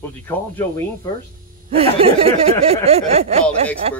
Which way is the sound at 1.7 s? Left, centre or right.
Centre.